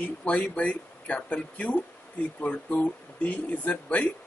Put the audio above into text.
By capital Q equal to dz by